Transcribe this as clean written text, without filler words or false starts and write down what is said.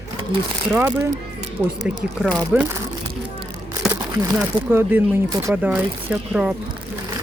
Є краби, ось такі краби. Не знаю, поки один мені попадається краб.